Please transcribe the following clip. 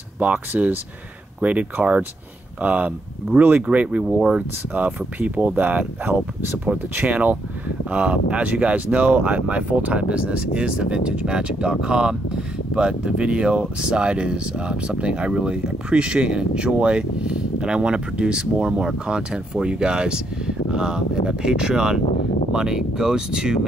Boxes, graded cards. Really great rewards for people that help support the channel. As you guys know, my full-time business is thevintagemagic.com, but the video side is something I really appreciate and enjoy, and I want to produce more and more content for you guys. And the Patreon money goes to